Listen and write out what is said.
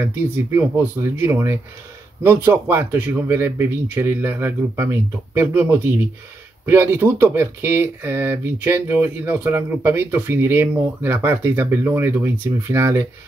Garantirsi il primo posto del girone, non so quanto ci converrebbe vincere il raggruppamento, per due motivi. Prima di tutto perché vincendo il nostro raggruppamento finiremmo nella parte di tabellone dove in semifinale